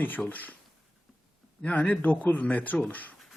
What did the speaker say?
12 olur. Yani 9 metre olur.